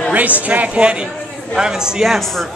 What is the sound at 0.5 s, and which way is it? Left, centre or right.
Speech, right.